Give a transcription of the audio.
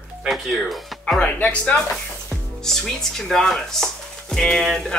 Thank you. All right, next up, Sweets Kendamas. And